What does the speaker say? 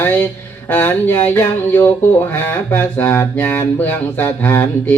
อันยายังอยู่คูหาปราสาทยานเมืองสถานที่